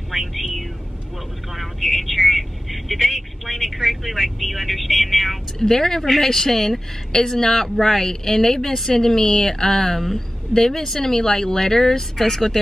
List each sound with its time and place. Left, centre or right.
0.1 s a sound: centre
1.5 s speech: centre
5.6 s speech: centre